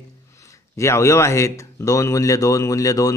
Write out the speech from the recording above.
जे अवयव आहेत 2 गुणिले 2 गुणिले 2.